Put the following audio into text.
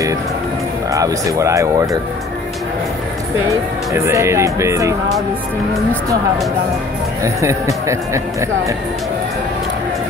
Obviously, what I order Babe, is an itty bitty. In August, and you still haven't done it. So.